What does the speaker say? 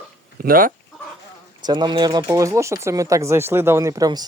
Да? Це нам, мабуть, повезло, що це ми так зайшли, да вони прям всі.